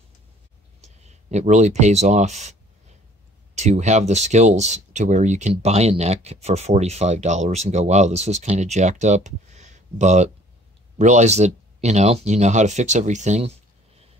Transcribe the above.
It really pays off to have the skills to where you can buy a neck for $45 and go, wow, this is kind of jacked up, but realize that, you know how to fix everything.